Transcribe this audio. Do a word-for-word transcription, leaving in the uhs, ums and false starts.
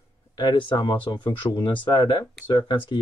är detsamma som funktionens värde. Så jag kan skriva